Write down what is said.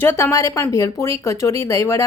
જો તમારે પણ ભેળપુરી, કચોરી, દહીંવડા.